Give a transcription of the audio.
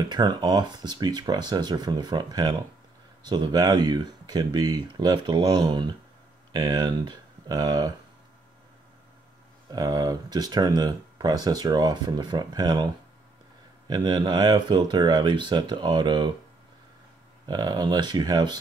Turn off the speech processor from the front panel so the value can be left alone, and just turn the processor off from the front panel. And then IOFilter I leave set to auto unless you have